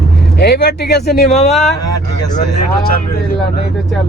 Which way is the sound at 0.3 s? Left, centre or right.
Left.